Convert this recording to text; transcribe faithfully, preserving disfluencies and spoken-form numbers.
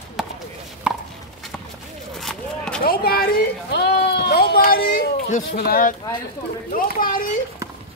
Nobody? Oh. Nobody? Just for that. Nobody?